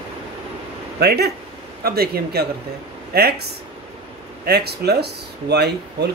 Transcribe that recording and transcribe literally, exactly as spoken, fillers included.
Right है। अब देखिए हम क्या करते हैं, x x plus y whole.